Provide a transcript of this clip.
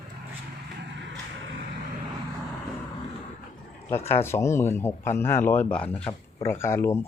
ราคา 26,500 บาทนะครับ ราคารวม